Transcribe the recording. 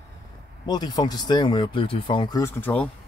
Multifunction steering wheel, Bluetooth phone, cruise control.